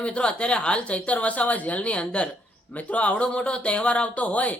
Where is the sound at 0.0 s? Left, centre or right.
Left.